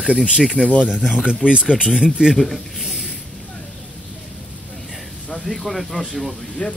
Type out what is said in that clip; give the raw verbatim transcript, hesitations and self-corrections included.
Kad im šikne voda, da kad poiskaču ventili. Sad niko ne troši vodu, jebe.